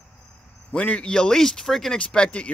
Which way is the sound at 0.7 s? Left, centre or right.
Left.